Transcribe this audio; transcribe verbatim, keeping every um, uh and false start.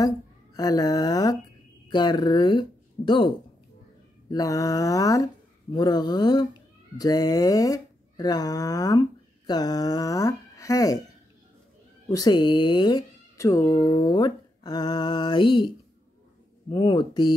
अलग कर दो। लाल मुर्ग जय राम का है, उसे चोट आई। मोती।